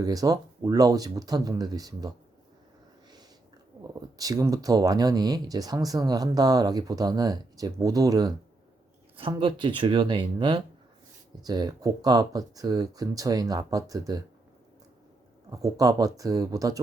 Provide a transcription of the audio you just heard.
가격에서 올라오지 못한 동네도 있습니다. 지금부터 완연히 이제 상승을 한다라기보다는 이제 못 오른 상급지 주변에 있는 이제 고가 아파트 근처에 있는 아파트들, 고가 아파트보다